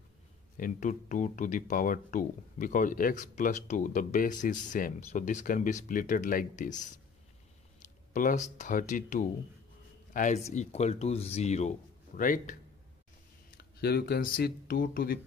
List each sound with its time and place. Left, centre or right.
0.6 s speech: left
8.1 s speech: left
13.7 s speech: left